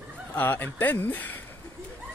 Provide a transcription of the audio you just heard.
And then.